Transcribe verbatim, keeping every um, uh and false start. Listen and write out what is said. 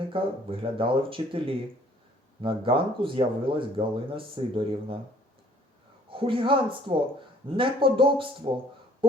Виглядали вчителі. На ґанку з'явилась Галина Сидорівна. Хуліганство! Неподобство!